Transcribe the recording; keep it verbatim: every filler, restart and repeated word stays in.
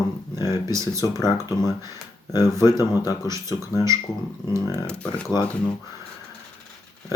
Після цього проекту ми видамо також цю книжку, перекладену.